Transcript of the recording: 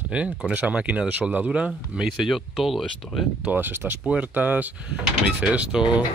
Con esa máquina de soldadura me hice yo todo esto, ¿eh? Todas estas puertas, me hice esto.